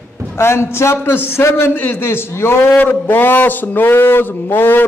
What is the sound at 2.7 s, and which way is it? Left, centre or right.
Speech, left.